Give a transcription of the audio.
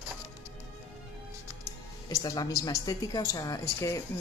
Esta es la misma estética, o sea, es que